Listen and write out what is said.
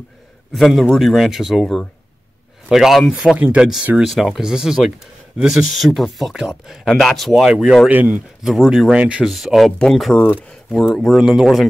Then the Rudy Ranch is over. Like, I'm fucking dead serious now, because this is super fucked up. And that's why we are in the Rudy Ranch's bunker. We're in the northern